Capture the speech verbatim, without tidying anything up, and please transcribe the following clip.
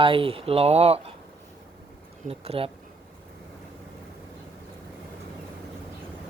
ล้อ นะครับ